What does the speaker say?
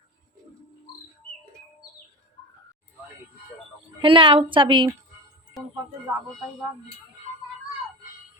হ্যাঁ, নাও চাবি। কোন পথে যাবো তাই ভাবছি।